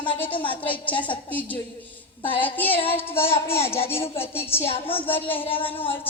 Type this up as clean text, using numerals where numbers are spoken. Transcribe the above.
માટે તો માત્ર ઈચ્છા શક્તિ જ જોઈએ. ભારતીય રાષ્ટ્રધ્વજ આપણી આઝાદીનું પ્રતીક છે. આપણો ધ્વજ લહેરાવાનો અર્થ.